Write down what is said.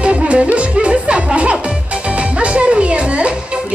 Do góry, nóżki wysoko, hop. Maszerujemy.